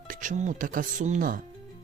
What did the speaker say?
Ти чому така сумна?